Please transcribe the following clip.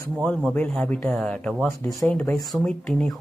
Small mobile habitat was designed by Sumit Tini.